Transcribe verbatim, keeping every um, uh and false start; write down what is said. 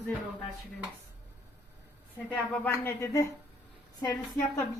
Güzel oldu aşuremiz. Seda babaanne dedi, servis yap da bir.